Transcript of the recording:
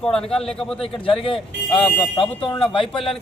లేకపోతే ఇక్కడ జరిగే ప్రభుత్వంలో ఉన్న వైఫల్యాన్ని.